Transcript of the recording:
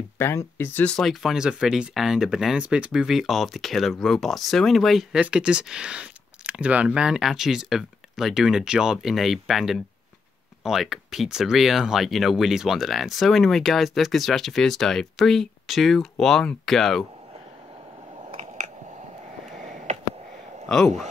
It's just like Five Nights at Freddy's and the Banana Splits movie of the killer robot. So anyway, let's get this. It's about a man actually like doing a job in a abandoned like pizzeria, like, you know, Willy's Wonderland. So anyway, guys, let's get this reaction video started. 3, 2, 1, go. Oh.